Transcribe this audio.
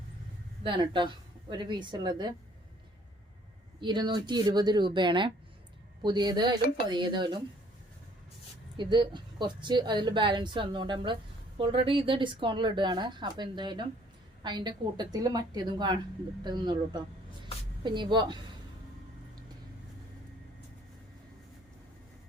ഇതാണ് കേട്ടോ ഒരു പീസുള്ളത്. 220 രൂപയാണ്. പുതിയതായാലും പഴയതായാലും. ഇത് കുറച്ച് അതിൽ ബാലൻസ് വന്നുകൊണ്ട് നമ്മൾ ഓൾറെഡി ഇത് ഡിസ്കൗണ്ടിൽ ഇടുകയാണ്. അപ്പോൾ എന്തായാലും അതിന്റെ കൂട്ടത്തിൽ മറ്റേതും കിട്ടുന്നുള്ളൂ കേട്ടോ. അപ്പം ഇനിയിപ്പോൾ.